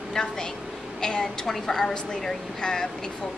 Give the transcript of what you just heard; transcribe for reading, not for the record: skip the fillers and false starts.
Nothing. And 24 hours later, you have a full